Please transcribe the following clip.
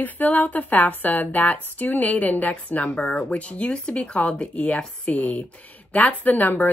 You fill out the FAFSA, that student aid index number, which used to be called the EFC, that's the number